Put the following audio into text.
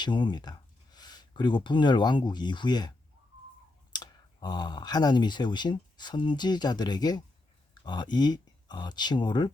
칭호입니다. 그리고 분열 왕국 이후에 하나님이 세우신 선지자들에게 이 칭호를